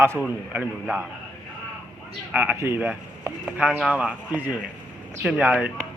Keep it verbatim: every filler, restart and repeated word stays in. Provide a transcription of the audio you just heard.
ဆိုးလို့အဲ့လိုမျိုးလာအအဖြေပဲအခန်းငါးမှာကြည့်ချင်အဖြစ်များတဲ့။